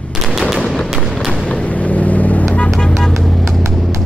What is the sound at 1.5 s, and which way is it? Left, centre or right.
Vehicle, left.